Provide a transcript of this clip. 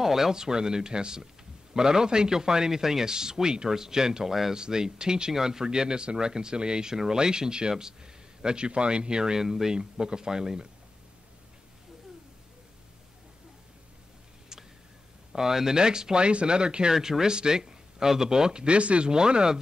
Elsewhere in the New Testament. But I don't think you'll find anything as sweet or as gentle as the teaching on forgiveness and reconciliation and relationships that you find here in the book of Philemon. In the next place, another characteristic of the book, this is one of